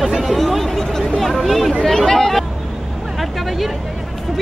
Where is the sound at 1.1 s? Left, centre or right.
Centre.